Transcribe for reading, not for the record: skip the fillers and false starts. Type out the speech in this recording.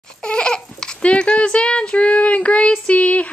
There goes Andrew and Gracie.